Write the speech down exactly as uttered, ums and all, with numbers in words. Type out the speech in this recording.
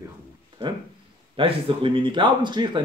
Kommt. Das ist so ein bisschen meine Glaubensgeschichte.